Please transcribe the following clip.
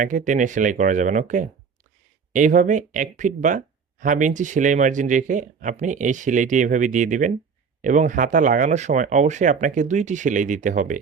আপনাকে টেনে সেলাই করা যাবে না। ওকে, এইভাবে 1 ফিট বা হাফ ইঞ্চি সেলাই মার্জিন রেখে আপনি এই সেলাইটি এভাবে দিয়ে দিবেন এবং হাতা লাগানোর সময় অবশ্যই আপনাকে দুইটি সেলাই দিতে হবে।